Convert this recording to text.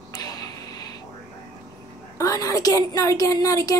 Oh, not again, not again, not again.